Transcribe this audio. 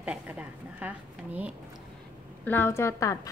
แปะกระดาษนะคะ อันนี้ เราจะตัด